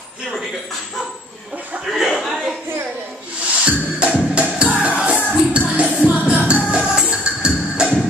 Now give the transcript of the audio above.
Here we go. Here we go. Here it is. Girls, we run this mother.